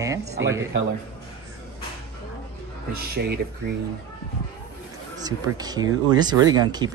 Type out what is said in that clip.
I like the color. The shade of green. Super cute. Oh, this is really gonna keep